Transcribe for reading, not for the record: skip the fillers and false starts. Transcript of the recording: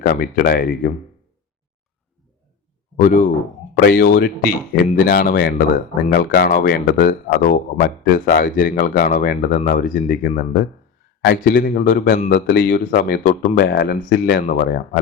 Committed ആയിരിക്കും. ഒരു priority എന്തിനാണ് വേണ്ടത്, നിങ്ങൾക്കാണോ വേണ്ടത് അതോ മറ്റ് സാഹചര്യങ്ങൾക്കാണോ വേണ്ടതെന്ന് അവർ ചിന്തിക്കുന്നുണ്ട്. ആക്ച്വലി നിങ്ങളുടെ ഒരു ബന്ധത്തിൽ ഈ ഒരു സമയത്തൊട്ടും ബാലൻസ് ഇല്ല എന്ന് പറയാം.